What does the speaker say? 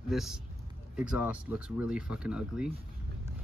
This exhaust looks really fucking ugly.